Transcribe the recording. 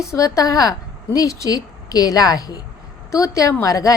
स्वतः निश्चित केला आहे. तू त्या मार्गाने.